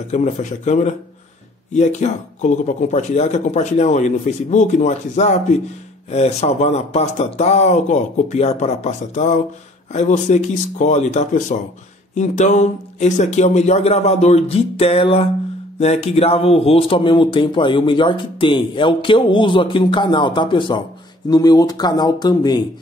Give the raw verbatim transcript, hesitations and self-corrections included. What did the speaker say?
A câmera, fecha a câmera. E aqui, ó, colocou para compartilhar. Quer compartilhar onde? No Facebook, no WhatsApp, é, salvar na pasta tal, ó, copiar para a pasta tal. Aí você que escolhe, tá, pessoal? Então, esse aqui é o melhor gravador de tela, né, que grava o rosto ao mesmo tempo aí, o melhor que tem. É o que eu uso aqui no canal, tá, pessoal? E no meu outro canal também.